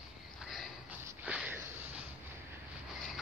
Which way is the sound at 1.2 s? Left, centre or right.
Right.